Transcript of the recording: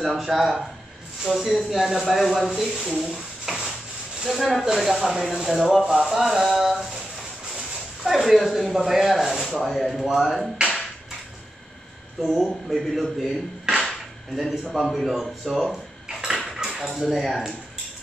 Lang siya. So since nga na buy one take two, naghanap talaga kami ng dalawa pa para 5 riyals lang yung babayaran. So ayan, 1, 2, may bilog din. And then isa pang bilog. So, tatlo na yan.